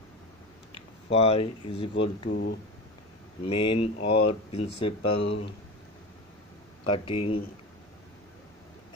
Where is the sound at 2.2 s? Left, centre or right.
Left.